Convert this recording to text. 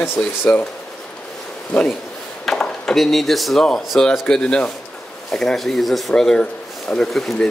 Nicely, so money. I didn't need this at all, so that's good to know. I can actually use this for other cooking videos.